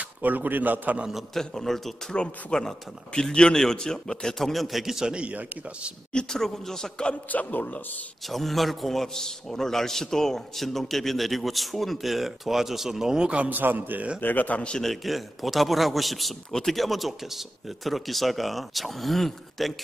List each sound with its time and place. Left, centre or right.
0.2 s a man's voice: right
1.3 s a man's voice: centre
2.5 s speech: left
3.7 s a man's voice: centre
4.4 s a man's voice: centre
4.8 s a man's voice: centre
6.3 s a man's voice: centre
7.2 s a man's voice: left
8.3 s a man's voice: centre
13.2 s a man's voice: right
13.5 s a man's voice: right
14.2 s a man's voice: left
14.8 s a man's voice: centre